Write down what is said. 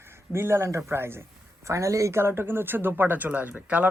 Billal এন্টারপ্রাইজে। Finally এই কালারটা কিন্তু হচ্ছে দোপাট্টা চলে আসবে। কালার।